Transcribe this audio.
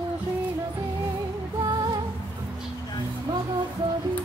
Én az égbe, magadba.